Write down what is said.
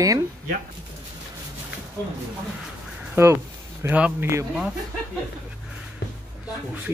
Ja. Oh, wir haben hier mal. So.